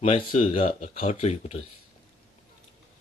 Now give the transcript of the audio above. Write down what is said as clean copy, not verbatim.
枚数が変わるということです。